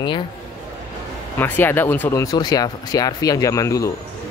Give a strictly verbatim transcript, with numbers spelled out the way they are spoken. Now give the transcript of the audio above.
Masih ada unsur-unsur C R V yang zaman dulu.